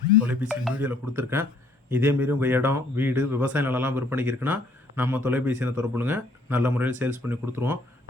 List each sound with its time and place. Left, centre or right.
0.2 s speech: centre